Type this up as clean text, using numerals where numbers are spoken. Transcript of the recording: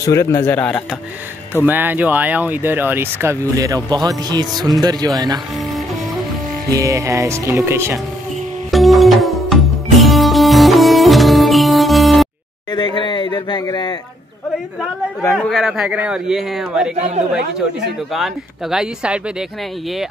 खूबसूरत नज़र आ रहा था, तो मैं जो आया हूँ इधर और इसका व्यू ले रहा हूँ। बहुत ही सुंदर जो है ना ये है इसकी लोकेशन। ये देख रहे हैं इधर फेंक रहे हैं रंग वगैरह फेंक रहे हैं। और ये है हमारे हिंदू भाई की छोटी सी दुकान। तो गाइस इस साइड पे देख रहे हैं ये।